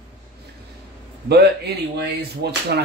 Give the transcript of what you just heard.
But anyways, what's going to